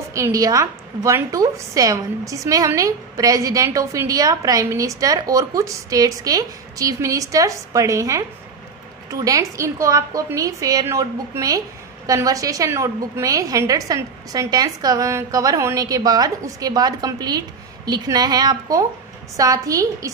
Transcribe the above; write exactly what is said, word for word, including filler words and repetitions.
India one to seven, जिसमें हमने President of India, Prime Minister और कुछ स्टेट्स के चीफ मिनिस्टर्स पढ़े हैं। स्टूडेंट्स, इनको आपको अपनी फेयर नोटबुक में, कन्वर्सेशन नोटबुक में hundred sentence cover होने के बाद उसके बाद कंप्लीट लिखना है आपको। साथ ही।